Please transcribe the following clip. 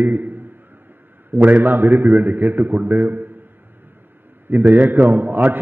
உங்களை எல்லாம் விரும்பி வேண்டி கேட்டுக்கொண்டு இந்த இயக்கம் ஆட்சி.